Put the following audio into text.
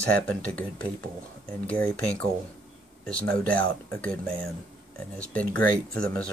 Happen to good people, and Gary Pinkel is no doubt a good man and has been great for the Missouri.